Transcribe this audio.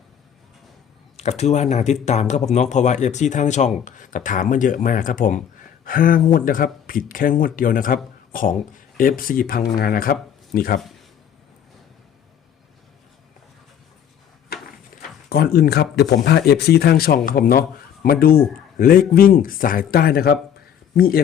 ก็ถือว่าน่าติดตามครับผมเนาะเพราะว่า FC ทางช่องก็ถามมาเยอะมากครับผม 5 งวดนะครับ ผิดแค่งวดเดียวนะครับ ของ FC พังงานะครับนี่ครับ ก่อนอื่นครับเดี๋ยวผมพา FC ทางช่องครับผมเนาะมาดูเลขวิ่งสายใต้นะครับ มี